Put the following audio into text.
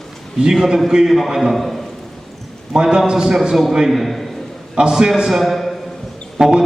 Їхати в Київ на Майдан. Майдан – це серце України. А серце повинно.